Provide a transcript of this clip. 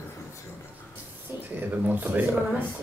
Definizione. Sì, Sì, è molto vero. Secondo me sì.